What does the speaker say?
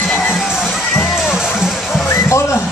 Hola.